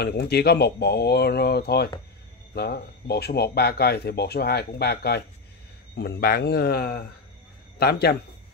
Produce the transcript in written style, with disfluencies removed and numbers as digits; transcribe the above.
Mình cũng chỉ có một bộ thôi. Đó, bộ số 1 3 cây thì bộ số 2 cũng 3 cây. Mình bán 800.